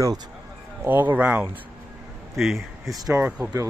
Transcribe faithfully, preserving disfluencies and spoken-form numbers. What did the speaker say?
Built all around the historical building.